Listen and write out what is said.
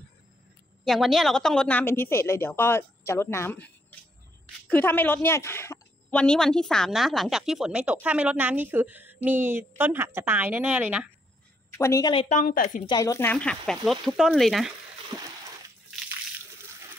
อย่างวันนี้เราก็ต้องรดน้ำเป็นพิเศษเลยเดี๋ยวก็จะรดน้ำ คือถ้าไม่รดเนี่ย วันนี้วันที่3นะหลังจากที่ฝนไม่ตกถ้าไม่รดน้ำนี่คือมีต้นผักจะตายแน่ๆเลยนะ วันนี้ก็เลยต้องตัดสินใจรดน้ำผักแบบรดทุกต้นเลยนะ